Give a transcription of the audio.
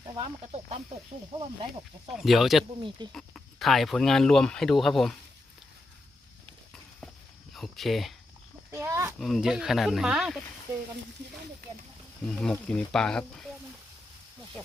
แต่ว่ามันก็ตกตามตกสูงเพราะว่ามันได้ดอกจะส่ง เดี๋ยวจะ บ่มีติ ถ่ายผลงานรวมให้ดูครับผม โอเค เตี้ย มันเยอะขนาดไหน ขึ้มาก็เจอกันที่บ้านเดียวกัน หมกอยู่ในป่าครับ หมกเกี่ยว